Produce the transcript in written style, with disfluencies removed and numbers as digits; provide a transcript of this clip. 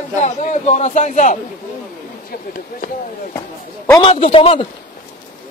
Омад гуфт, омад.